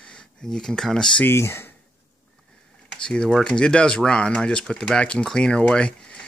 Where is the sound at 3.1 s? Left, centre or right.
Centre.